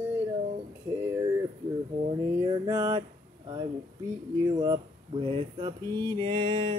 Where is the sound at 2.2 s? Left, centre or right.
Centre.